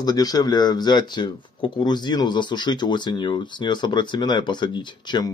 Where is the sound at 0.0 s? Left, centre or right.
Centre.